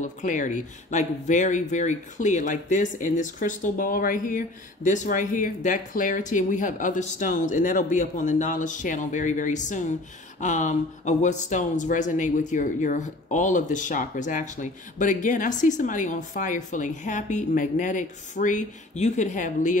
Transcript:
Of clarity, like very, very clear, like this and this crystal ball right here, this right here, that clarity. And we have other stones, and that'll be up on the Knowledge Channel very, very soon, of what stones resonate with your all of the chakras actually. But again, I see somebody on fire feeling happy, magnetic, free. You could have Leo.